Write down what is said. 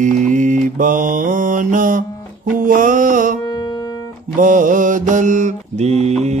दीवाना हुआ बादल। दी।